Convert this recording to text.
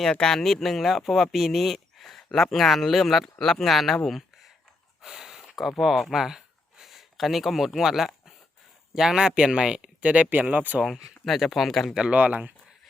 มีอาการนิดนึงแล้ว เพราะว่าปีนี้ รับงานเริ่มรับงานนะครับผม ก็พอออกมา คันนี้ก็หมดงวดแล้ว ยางหน้าเปลี่ยนใหม่ จะได้เปลี่ยนรอบสอง น่าจะพร้อมกันกับล้อหลัง